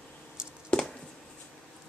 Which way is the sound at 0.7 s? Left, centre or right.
Left.